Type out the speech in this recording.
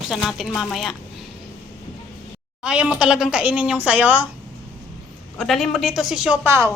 Buksan natin mamaya. Ayaw mo talagang kainin yung sayo? O dalhin mo dito si Siopaw.